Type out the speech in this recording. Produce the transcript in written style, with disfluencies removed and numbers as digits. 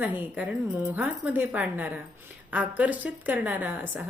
नाही, कारण मोहात मध्ये पाडणारा, आकर्षित करणारा असा.